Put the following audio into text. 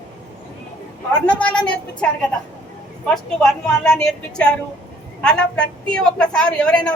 వర్ణమాల నేర్పించారు కదా, ఫస్ట్ వర్ణమాల నేర్పించారు. అలా ప్రతి ఒక్కసారి ఎవరైనా.